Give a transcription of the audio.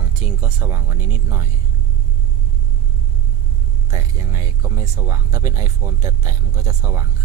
จริงก็สว่างกว่านี้นิดหน่อย แตะยังไงก็ไม่สว่าง ถ้าเป็น iPhone แตะๆมันก็จะสว่าง